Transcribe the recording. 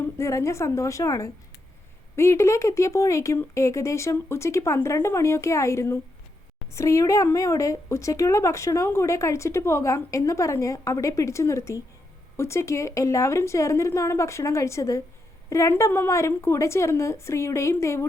നിറഞ്ഞ സന്തോഷമാണ്. വീട്ടിലേക്ക് എത്തിയപ്പോഴേക്കും ഏകദേശം ഉച്ചയ്ക്ക് 12 മണിയൊക്കെ ആയിരുന്നു. ശ്രീയുടെ അമ്മയോട് ഉച്ചയ്ക്കുള്ള ഭക്ഷണവും കൂടെ കഴിച്ചിട്ട് പോകാം എന്ന് പറഞ്ഞ് അവിടെ പിടിച്ചു നിർത്തി. ഉച്ചയ്ക്ക് എല്ലാവരും ചേർന്നിരുന്നാണ് ഭക്ഷണം കഴിച്ചത്. രണ്ടമ്മമാരും കൂടെ ചേർന്ന് ശ്രീയുടെയും ദേവു.